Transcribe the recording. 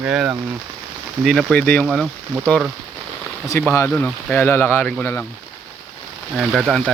Kaya lang hindi na pwede yung ano, motor. Kasi bahado, no. Kaya lalakarin ko na lang. Ayan, dadaan tayo.